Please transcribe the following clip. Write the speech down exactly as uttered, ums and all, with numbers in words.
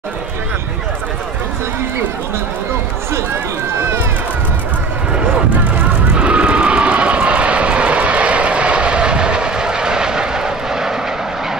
同时预祝我们活动顺利成功。